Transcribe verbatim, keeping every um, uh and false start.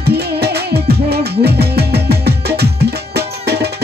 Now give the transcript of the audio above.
গিয়েছো ভুলে।